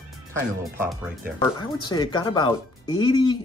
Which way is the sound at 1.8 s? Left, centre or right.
Centre.